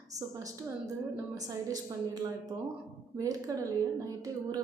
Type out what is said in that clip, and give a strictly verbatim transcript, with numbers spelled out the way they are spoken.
So first வந்து நம்ம side dish பண்ணிடலாம். இப்போது வேர்க்கடலையை நைட்டே ஊற.